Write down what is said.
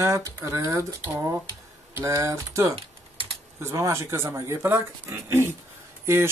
Red alert. Közben a másik kezemmel gépelek. És